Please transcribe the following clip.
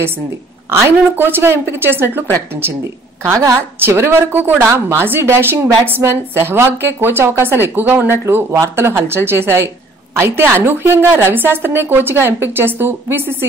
వేసింది. ఆయనను కోచ్గా ఎంపిక చేసినట్లు ప్రకటించింది. కాగా చివరి వరకు కూడా మాజీ డాషింగ్ బ్యాట్స్మెన్ సెహ్వాగ్కే కోచ్ అవకాశాలు ఎక్కువగా ఉన్నట్లు వార్తలు హల్చల్ చేశాయి. అయితే అనూహ్యంగా రవిశాస్త్రినే కోచ్గా ఎంపిక చేస్తూ బీసీసీఐ.